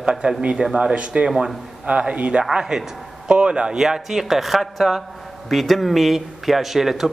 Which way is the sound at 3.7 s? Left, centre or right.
Centre.